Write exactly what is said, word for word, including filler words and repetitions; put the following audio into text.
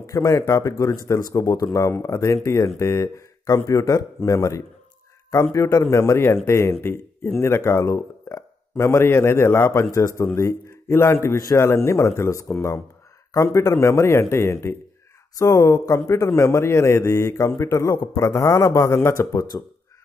ముఖ్యమైన టాపిక్ గురించి తెలుసుకోబోతున్నాం. అదేంటి అంటే computer memory. Computer memory అంటే ఏంటి, ఎన్ని రకాలు, మెమరీ అనేది ఎలా పనిచేస్తుంది, ఇలాంటి విషయాలన్నీ మనం తెలుసుకుందాం. కంప్యూటర్ మెమరీ అంటే ఏంటి? So computer memory అనేది కంప్యూటర్లో ఒక ప్రధాన భాగంగా చెప్పొచ్చు.